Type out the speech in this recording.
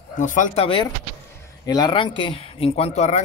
Nos falta ver el arranque, en cuanto arranca.